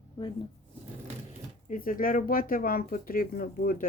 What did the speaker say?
Видно. Дивіться, для роботи вам потрібно буде.